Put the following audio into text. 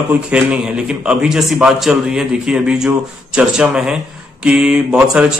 कोई खेल नहीं है। लेकिन अभी जैसी बात चल रही है, देखिए अभी जो चर्चा में है कि बहुत सारे।